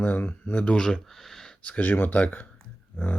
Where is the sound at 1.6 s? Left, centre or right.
Left.